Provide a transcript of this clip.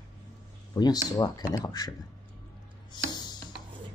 不用说啊，肯定好吃的。